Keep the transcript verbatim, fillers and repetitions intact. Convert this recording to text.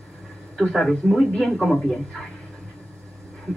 Tú sabes muy bien cómo pienso.